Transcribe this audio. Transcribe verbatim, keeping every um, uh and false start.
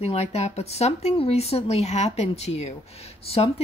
Like that, but something recently happened to you. Something.